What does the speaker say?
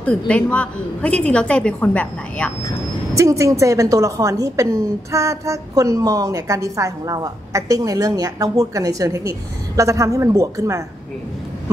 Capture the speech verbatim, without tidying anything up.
ตื่นเต้นว่าเฮ้ยจริงๆแล้วเจเป็นคนแบบไหนอะ จริง ๆ เจเป็นตัวละครที่เป็นถ้าถ้าคนมองเนี่ยการดีไซน์ของเราอะ acting ในเรื่องเนี้ยต้องพูดกันในเชิงเทคนิค เราจะทำให้มันบวกขึ้นมา อืม